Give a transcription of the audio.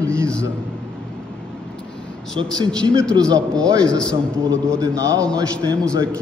Lisa. Só que centímetros após essa ampola duodenal, nós temos aqui